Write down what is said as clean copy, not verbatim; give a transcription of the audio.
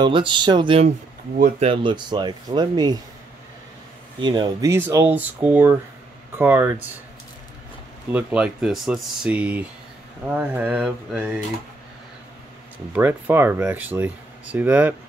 Let's show them what that looks like. Let me, you know, these old score cards look like this. Let's see. I have a Brett Favre, actually. See that?